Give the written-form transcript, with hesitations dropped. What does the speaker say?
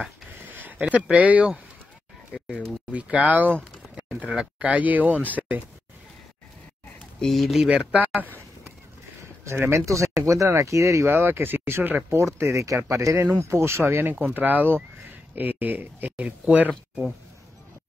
En este predio, ubicado entre la calle 11 y Libertad, los elementos se encuentran aquí derivado a que se hizo el reporte de que al parecer en un pozo habían encontrado el cuerpo.